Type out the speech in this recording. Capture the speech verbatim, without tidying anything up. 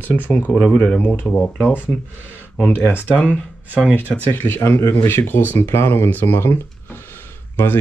Zündfunke oder würde der Motor überhaupt laufen? Und erst dann fange ich tatsächlich an, irgendwelche großen Planungen zu machen, was ich